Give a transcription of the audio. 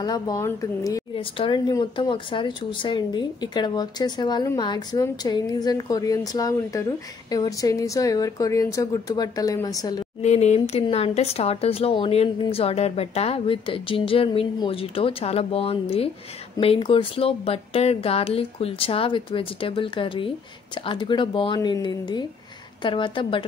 బాగుంటుంది. ఈ రెస్టారెంట్ని మొత్తం ఒకసారి చూసేయండి. ఇక్కడ వర్క్ చేసే వాళ్ళు maximum Chinese and Koreans లాగా ఉంటారు. ఎవరు చైనీసో ఎవరు కొరియన్సో గుర్తుపట్టలేము అసలు. నేనేం తిన్నా అంటే స్టార్టర్స్లో onion rings order పెట్టా with ginger mint mojito, చాలా బాగుంది. మెయిన్ కోర్స్లో butter garlic kulcha with vegetable curry, అది కూడా బాగుంది. తర్వాత బటర్.